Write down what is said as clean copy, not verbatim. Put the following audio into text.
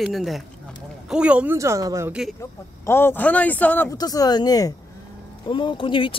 있는데. 거기 없는 줄 아나 봐, 여기. 하나 있어, 하나 붙었어, 사장님. 어머, 고니 위치.